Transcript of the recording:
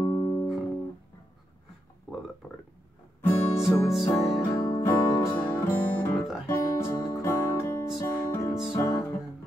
Love that part. So we sailed through the town with our heads in the clouds, in silence.